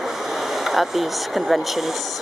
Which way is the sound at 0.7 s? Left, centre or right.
Centre.